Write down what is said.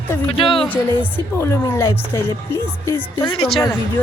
একটা ভিডিও নিয়ে চলে এসেছি পৌলমীর লাইফস্টাইলে। Please please please তোমরা ভিডিও।